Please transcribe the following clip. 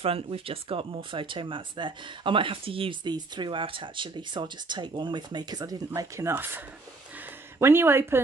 Front, we've just got more Photomats there. I might have to use these throughout actually, so I'll just take one with me because I didn't make enough. When you open